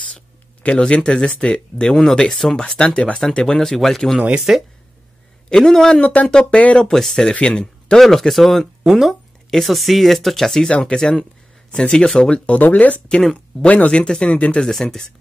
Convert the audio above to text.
Que los dientes de 1D son bastante, bastante buenos, igual que 1S. El 1A no tanto, pero pues se defienden. Todos los que son 1, eso sí, estos chasis, aunque sean sencillos o dobles, tienen buenos dientes, tienen dientes decentes.